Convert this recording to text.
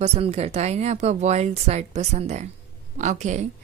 पसंद करता है, इन्हें आपका वाइल्ड साइड पसंद है। ओके।